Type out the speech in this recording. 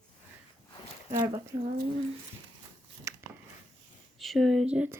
Ver bakalım. Şöyle.